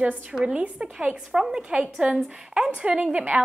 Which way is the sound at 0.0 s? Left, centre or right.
Right.